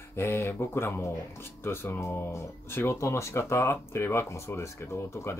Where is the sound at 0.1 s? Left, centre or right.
Left.